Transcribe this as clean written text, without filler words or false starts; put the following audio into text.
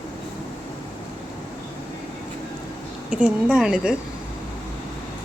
ഇതെന്താണിത്?